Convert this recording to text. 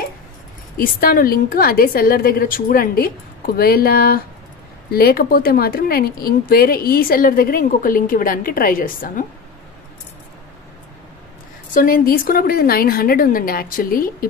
ఇస్తాను లింక్, అదే సెల్లర్ దగ్గర చూడండి. ఒకవేళ లేకపోతే మాత్రం నేను వేరే ఈ సెల్లర్ దగ్గర ఇంకొక లింక్ ఇవ్వడానికి ట్రై చేస్తాను. సో నేను తీసుకున్నప్పుడు ఇది 900 ఉందండి యాక్చువల్లీ.